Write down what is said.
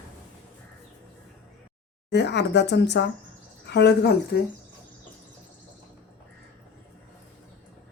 अर्धा चमचा हळद घालतोय.